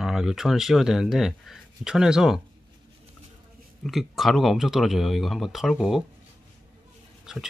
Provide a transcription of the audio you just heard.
요 천을 씌워야 되는데 이 천에서 이렇게 가루가 엄청 떨어져요. 이거 한번 털고 설치.